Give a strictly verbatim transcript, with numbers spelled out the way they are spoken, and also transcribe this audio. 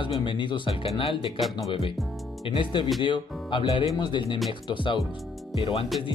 Bienvenidos al canal de Carno Bebé. En este video hablaremos del Nemegtosaurus, pero antes de